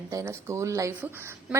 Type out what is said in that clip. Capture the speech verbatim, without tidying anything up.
ఎంతైనా school life.